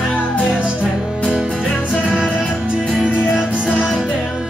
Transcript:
This town, downside up to the upside down.